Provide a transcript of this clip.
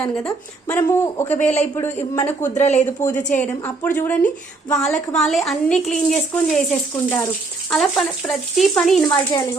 కదా మనము ఒకవేళ ఇప్పుడు మన కుదరలేదు పూజ చేయడం, అప్పుడు చూడండి వాళ్ళకి వాళ్ళే అన్నీ క్లీన్ చేసుకొని చేసేసుకుంటారు. అలా ప్రతి పని ఇన్వాల్వ్ చేయాలి.